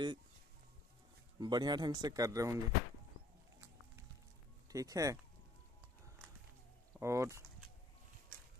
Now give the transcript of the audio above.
बढ़िया ढंग से कर रहे होंगे, ठीक है। और।